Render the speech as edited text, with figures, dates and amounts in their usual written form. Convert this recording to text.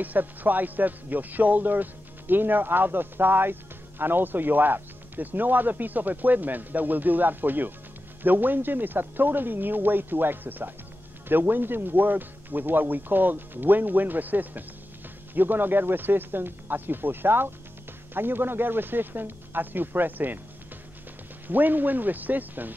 Biceps, triceps, your shoulders, inner, outer thighs, and also your abs. There's no other piece of equipment that will do that for you. The WinGym is a totally new way to exercise. The WinGym works with what we call win-win resistance. You're going to get resistance as you push out, and you're going to get resistance as you press in. Win-win resistance